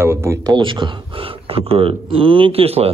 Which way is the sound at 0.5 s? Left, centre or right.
Right.